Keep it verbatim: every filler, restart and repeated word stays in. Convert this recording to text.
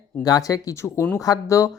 গাছে কিছু অনুখাদ্য।